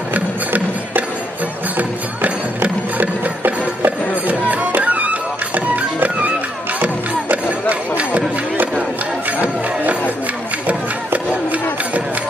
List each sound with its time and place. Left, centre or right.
0.1 s music: right